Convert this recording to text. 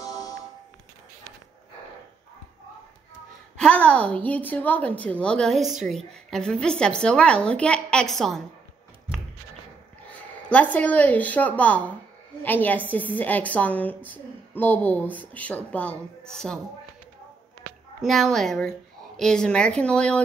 Hello, YouTube, welcome to Logo History. And for this episode, we're going to look at Exxon. Let's take a look at the short ball. And yes, this is Exxon Mobil's short ball, so now whatever. It is American Oil.